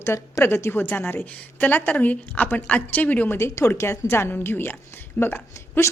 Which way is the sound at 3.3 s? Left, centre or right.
Left.